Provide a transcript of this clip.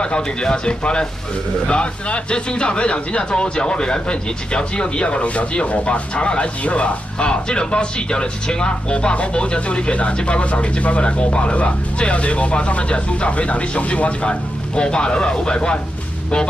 头前一个阿成，发咧，来，这酥炸肥肠真正足好食，我袂共你骗钱，一条只要200块，两条只要500，葱仔来钱好啊，啊，这两包四条就1000啊，500块无食做你客啦，这包阁送你，这包阁来500落啊，最后一个500，专门食酥炸肥肠，你相信我一摆，500落啊，500块。500。